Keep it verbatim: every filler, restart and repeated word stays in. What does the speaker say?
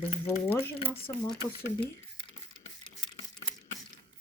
Зволожена сама по собі.